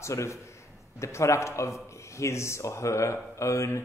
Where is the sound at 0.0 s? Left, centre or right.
Left.